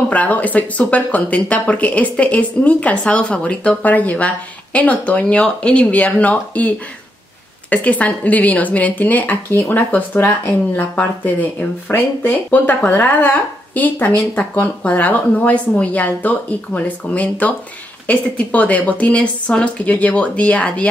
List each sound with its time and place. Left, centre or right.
0.1 s speech: left
7.7 s speech: left